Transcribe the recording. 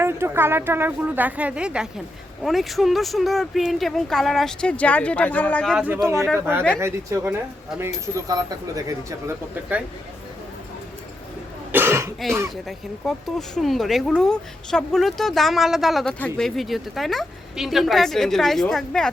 একটু কালার টালার গুলো দেখায় দেই। দেখেন অনেক সুন্দর সুন্দর প্রিন্ট এবং কালার আসছে, যার যেটা ভালো লাগে দ্রুত অর্ডার করবেন। দেখাই দিচ্ছে ওখানে, আমি শুধু কালারটা খুলে দেখাই দিচ্ছি আপনাদের প্রত্যেকটাই। এই যে দেখেন কত সুন্দর, এগুলো সবগুলো তো দাম আলাদা আলাদা থাকবে এই ভিডিওতে, তাই না? তিনটা price range এর video। price থাকবে।